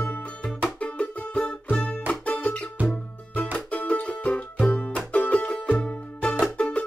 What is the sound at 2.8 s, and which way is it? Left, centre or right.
Music, left.